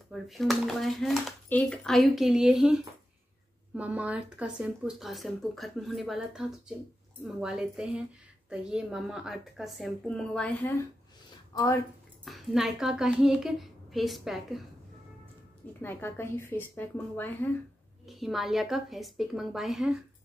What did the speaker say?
Perfume मंगवाए हैं। एक आयु के लिए ही मामा अर्थ का शैम्पू, उसका शैम्पू खत्म होने वाला था तो मंगवा लेते हैं, तो ये मामा अर्थ का शैम्पू मंगवाए हैं। और नायका का ही एक फेस पैक, एक नायका का ही फेस पैक मंगवाए हैं। हिमालय का फेस पैक मंगवाए हैं।